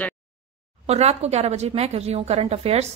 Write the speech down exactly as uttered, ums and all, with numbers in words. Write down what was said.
और रात को ग्यारह बजे मैं कर रही हूँ करंट अफेयर्स।